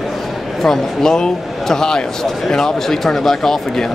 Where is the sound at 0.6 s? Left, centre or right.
Centre.